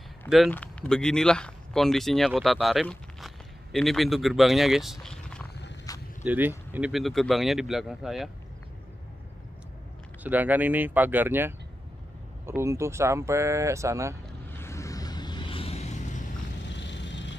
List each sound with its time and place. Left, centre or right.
0.2 s speech: centre
5.9 s a sound: centre
6.2 s speech: centre
10.2 s speech: centre
14.5 s a sound: centre; by 16.3 s left
16.6 s vehicle: left